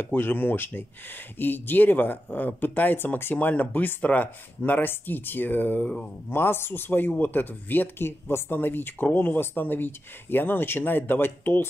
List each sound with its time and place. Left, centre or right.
0.0 s speech: left
8.0 s speech: left